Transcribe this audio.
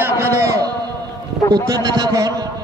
उत्तर नखा खन।